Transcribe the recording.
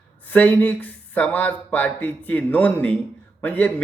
सैनिक समाज पार्टीची नोंदणी म्हणजे.